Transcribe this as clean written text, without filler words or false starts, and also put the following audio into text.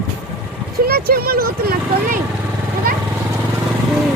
చిన్న చీమలు పోతున్నట్టున్నాయి కదా.